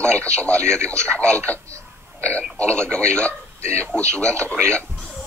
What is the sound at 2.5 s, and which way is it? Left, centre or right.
Speech, centre.